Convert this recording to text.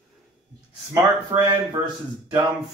Smart friend versus dumb